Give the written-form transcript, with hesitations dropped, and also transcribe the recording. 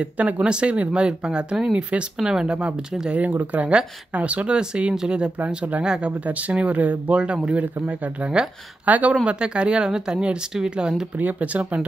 எத்தனை குணசேகரன் இது மாதிரி இருப்பாங்க, அத்தனை நீ ஃபேஸ் பண்ண வேண்டாமா அப்படின்னு சொல்லி தைரியம் கொடுக்குறாங்க. நாங்கள் சொல்கிறத செய்யின்னு சொல்லி இதை பிளான் சொல்கிறாங்க. அதுக்கப்புறம் தர்ஷினி ஒரு போல்டாக முடிவெடுக்கிற மாதிரி காட்டுறாங்க. அதுக்கப்புறம் பார்த்தா கரிகால வந்து தண்ணி அடிச்சுட்டு வீட்டில் வந்து பெரிய பிரச்சனை பண்ணுறாங்க.